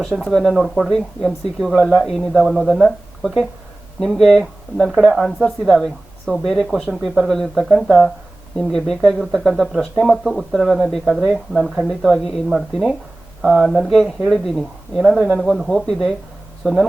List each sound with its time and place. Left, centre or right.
0.1 s speech: right
0.4 s a woman's voice: centre
1.7 s speech: centre
2.0 s a woman's voice: centre
4.9 s a woman's voice: centre
13.4 s a woman's voice: centre
15.0 s a woman's voice: centre